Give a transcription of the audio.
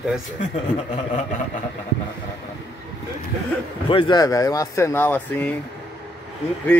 Interessante. Pois é, velho, é um arsenal assim incrível.